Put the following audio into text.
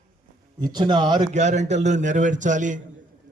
ఇచ్చిన 6 గ్యారంటీలు నెరవేర్చాలి.